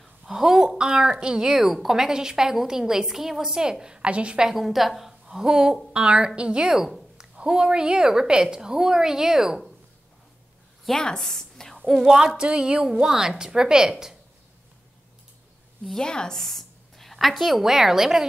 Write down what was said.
Who are you? Como é que a gente pergunta em inglês? Quem é você? A gente pergunta "Who are you?" Who are you? Repeat. Who are you? Yes. What do you want? Repeat. Yes. Aqui, where, lembra que a